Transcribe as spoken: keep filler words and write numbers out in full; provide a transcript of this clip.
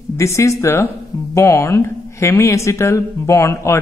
This is the bond, hemiacetal bond or